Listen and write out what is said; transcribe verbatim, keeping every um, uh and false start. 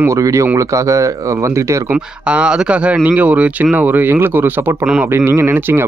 ஒரு வீடியோ உங்களுக்காக வந்துக்கிட்டே இருக்கும். அதுக்காக நீங்கள் ஒரு சின்ன ஒரு எங்களுக்கு ஒரு சப்போர்ட் பண்ணணும் அப்படின்னு நீங்கள் நினச்சிங்க.